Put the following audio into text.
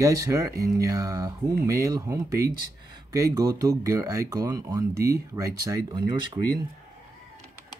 Guys, here in Yahoo Mail homepage, okay, go to gear icon on the right side on your screen.